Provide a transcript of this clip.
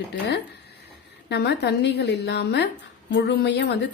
நம்ம தண்ணிகள் இல்லாமல் முழுமையாக வந்து.